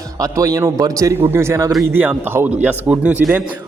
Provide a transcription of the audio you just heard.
ಅಥವಾ ಏನು ಭರ್ಜರಿ ಗುಡ್ ನ್ಯೂಸ್ ಏನಾದರೂ ಇದೆಯಾ ಅಂತ. ಹೌದು, S, good news ಇದೆ.